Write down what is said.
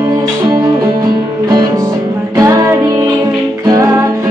Jesus, magaling ka.